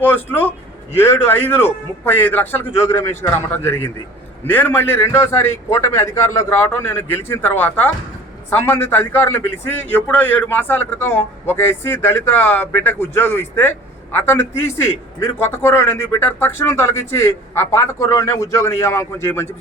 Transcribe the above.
పోస్టులు 7 5 35 లక్షలకు జోగి రమేష్ గారు అమ్మటం జరిగింది. నేను మళ్ళీ రెండోసారి కూటమి అధికారంలోకి రావటం, నేను గెలిచిన తర్వాత సంబంధిత అధికారులను పిలిచి ఎప్పుడో 7 మాసాల క్రితం ఒక ఎస్సీ దళిత బిడ్డకు ఉద్యోగం ఇస్తే అతన్ని తీసి మీరు కొత్త కుర్రోడు ఎందుకు పెట్టారు, తక్షణం తొలగించి ఆ పాత కుర్రోడినే ఉద్యోగ నియామకం చేయమని చెప్పి.